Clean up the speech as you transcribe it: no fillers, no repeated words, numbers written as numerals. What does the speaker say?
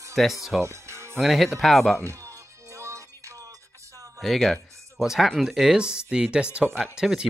Desktop. I'm going to hit the power button. There you go. What's happened is the desktop activity